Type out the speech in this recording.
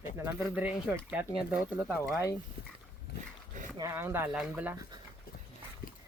Wait na lang, pero dire ang shortcut nga daw tulotaway. Nga ang dalan bala.